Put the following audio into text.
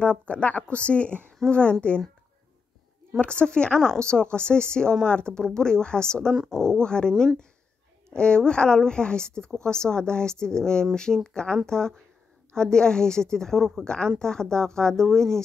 Wrapka dhac kusii, ma fahanteen? Marka si fiican aan usoo qasay si oo maarata burbur iyo waxaas oo dhan oo ugu harinin. Wax alaal wixii haysatid ku qaso. Haddaa haysatid mashiinka gacanta, haddii ay haysatid xurubka gacanta, haddaa qaado weyn.